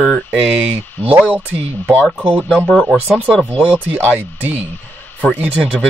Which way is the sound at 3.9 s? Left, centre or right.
Right.